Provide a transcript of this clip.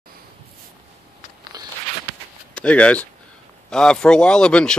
Hey guys, for a while I've been